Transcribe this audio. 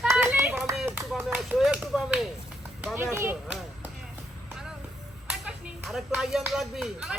একটু বামে, একটু বামে আসো, একটু বামে বামে আসো। হ্যাঁ, আর একটু আইয়ান লাগবি।